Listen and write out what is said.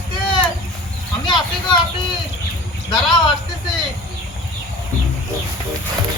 আমি আসি গো, আসি, দাঁড়াও আসতেছি।